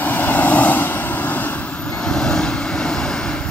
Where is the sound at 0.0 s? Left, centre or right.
Left.